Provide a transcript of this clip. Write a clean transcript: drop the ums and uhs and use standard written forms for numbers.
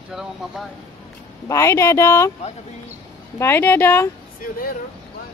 Bye, Dada. Bye, Dada. See you later. Bye.